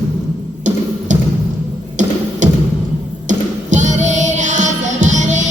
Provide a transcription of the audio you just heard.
വരേ രാജ.